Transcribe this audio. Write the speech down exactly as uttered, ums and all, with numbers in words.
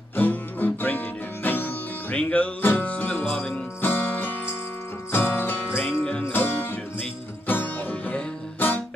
Oh, bring it to me. Ringo's with loving. Bring it home to me. Oh yeah.